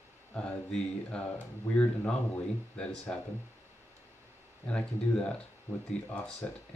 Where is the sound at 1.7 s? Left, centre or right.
Centre.